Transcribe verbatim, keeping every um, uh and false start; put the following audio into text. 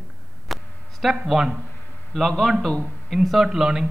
Step one. Log on to insert learning.